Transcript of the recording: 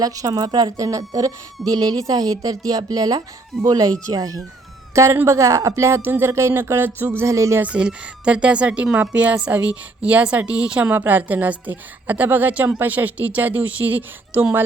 क्षमा प्रार्थना तर दिलेलीच आहे, तर ती आपल्याला बोलायची आहे. कारण बघा, आपल्या हातून जर काही नकळत चूक झालेली असेल तर त्यासाठी माफी असावी, यासाठी ही क्षमा प्रार्थना असते. आता बघा, चंपाषष्ठीच्या दिवशी तुम्हाला.